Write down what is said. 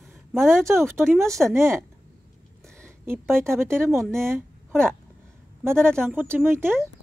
マダラちゃん太りましたね。いっぱい食べてるもんね。ほら、マダラちゃんこっち向いて。